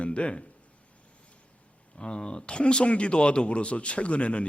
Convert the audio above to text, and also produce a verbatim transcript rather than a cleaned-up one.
어, 통성기도와 더불어서 최근에는.